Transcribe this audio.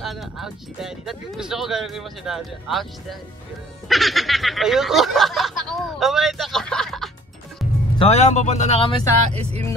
Ano, ouch daddy. Gusto ko gano'n mo si daddy. Ouch daddy. Ganun. Ayoko. Ako. Mabait ako. So ayan, pupunta na kami sa SM.